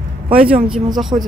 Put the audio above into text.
Пойдем, Дима, заходим.